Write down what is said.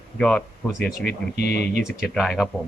ยอดผู้เสียชีวิตอยู่ที่ 27 รายครับผม